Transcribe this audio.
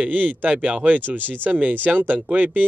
义代表会主席郑美香等贵宾。